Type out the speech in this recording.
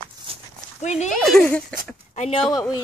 We need. I know what we